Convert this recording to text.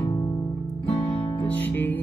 But she